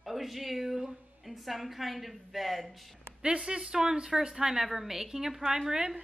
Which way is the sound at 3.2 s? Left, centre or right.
Right.